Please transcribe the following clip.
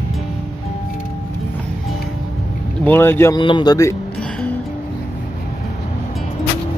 Mulai jam 6 tadi.